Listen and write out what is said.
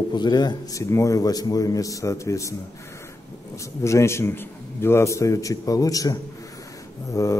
Пузыря, седьмое и восьмое место соответственно. У женщин дела обстоят чуть получше.